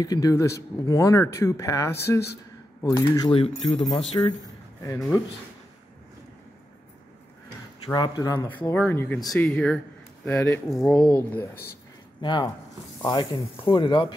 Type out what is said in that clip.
You can do this one or two passes. We'll usually do the mustard, and whoops, dropped it on the floor, and you can see here that it rolled this. Now, I can put it up.